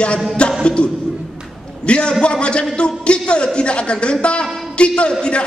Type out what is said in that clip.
Biadab betul. Dia buat macam itu, kita tidak akan terhentak, kita tidak.